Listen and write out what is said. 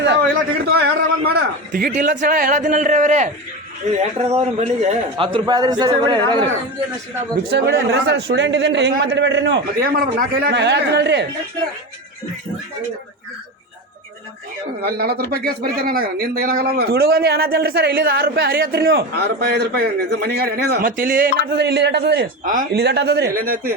ಇಲ್ಲ, ಟಿಕೆಟ್ ತಗೋ, ಎರಡರ ಒಂದ್ ಮಾಡ. ಟಿಕೆಟ್ ಇಲ್ಲ ಸರ್, ಹೇಳತ್ತೀನಲ್ರಿ ಅವರೇ. 10 ರೂಪಾಯಿ ಆದ್ರಿ ಸರ್. ಭಿಕ್ಷೆ ಬಿಡೇನ್ರಿ ಸರ್? ಸ್ಟೂಡೆಂಟ್ ಇದೇನ್ರಿ, ಹಿಂಗ್ ಮಾತಾಡ್ಬೇಡ್ರಿ ನೀವು. ಮತ್ತೆ ಏನ್ ಮಾಡ್ಬೇಕು ನಾ ಕೈಲಿ? ನಾ ಹೇಳತ್ತೀನಲ್ರಿ. ಅಲ್ಲಿ 40 ರೂಪಾಯಿ ಕೇಸ್ ಬರೀತಾರೆ ನನಗ, ನಿಂದ ಏನಾಗಲ್ಲ ಅದು. ತುಡುಗೊಂದು ಏನಾತೇನ್ರಿ ಸರ್? ಇಲ್ಲಿ 6 ರೂಪಾಯಿ ಹರಿಯತ್ರಿ ನೀವು. 6 ರೂಪಾಯಿ, 5 ರೂಪಾಯಿ, ಇದು ಮನಿ ಗಾಡಿ ಏನೇದು? ಮತ್ತೆ ಇಲ್ಲಿ ಏನಾಗ್ತದ್ರಿ? ಇಲ್ಲಿ ರೇಟ್ ಆಗ್ತದ್ರಿ? ಇಲ್ಲಿ ರೇಟ್ ಆಗ್ತದ್ರಿ. ಎಲ್ಲಿಂದ ಐತಿ?